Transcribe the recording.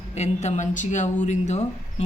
ఎంత మంచిగా ఊరిందో.